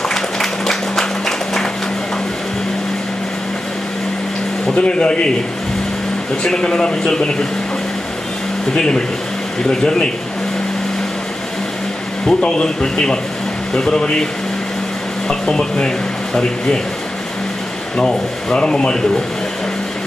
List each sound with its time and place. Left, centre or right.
0.1 s applause: centre
4.6 s speech: centre
6.4 s speech: centre
8.7 s speech: centre
12.3 s speech: centre
15.2 s speech: centre
17.9 s speech: centre